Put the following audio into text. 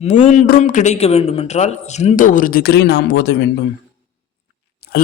மூன்றும் கிடைக்க வேண்டுமென்றால் இந்த ஒரு திக்ரை நாம் ஓத வேண்டும்.